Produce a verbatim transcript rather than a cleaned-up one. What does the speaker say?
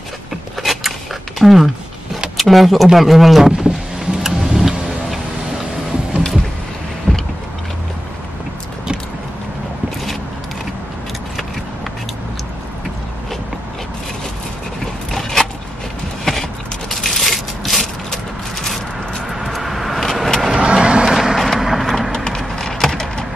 Mm. I'm going to open up the window.